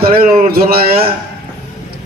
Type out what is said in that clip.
தலைவர் அவர்கள் சொன்னாங்க.